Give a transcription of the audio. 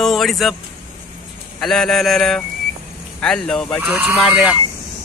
What is up? Hello hello hello hello hello भाई, चोची मार देगा।